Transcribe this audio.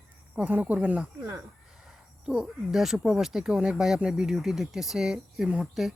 কখনো করবেন না? না। তো দেশ ও প্রবাস থেকে অনেক ভাই আপনার ভিডিওটি দেখতেছে এই মুহূর্তে।